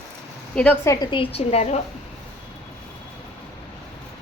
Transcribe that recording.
ఇదొక సెట్ తీయించిండారు.